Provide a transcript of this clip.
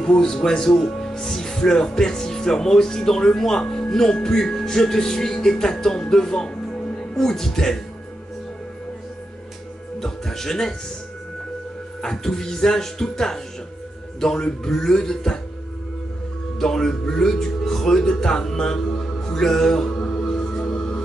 Beaux oiseaux, siffleurs, persifleurs, moi aussi dans le moi, non plus, je te suis et t'attends devant. Où, dit-elle? Dans ta jeunesse, à tout visage, tout âge, dans le bleu du creux de ta main, couleur.